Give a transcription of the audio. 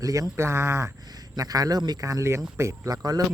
เลี้ยงปลานะคะ เริ่มมีการเลี้ยงเป็ด แล้วก็เริ่ม